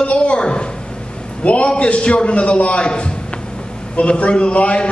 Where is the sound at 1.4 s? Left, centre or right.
Left.